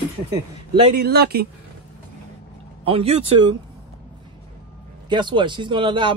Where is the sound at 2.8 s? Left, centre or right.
Centre.